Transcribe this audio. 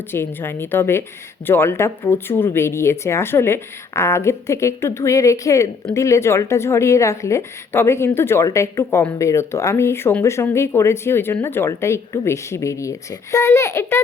Change হয়নি, তবে জলটা প্রচুর বেরিয়েছে। আসলে আগের থেকে একটু ধুয়ে রেখে দিলে, জলটা ঝরিয়ে রাখলে তবে কিন্তু জলটা একটু কম বেরোতো। আমি সঙ্গে সঙ্গেই করেছি, ওই জন্য জলটা একটু বেশি বেরিয়েছে। তাহলে এটা।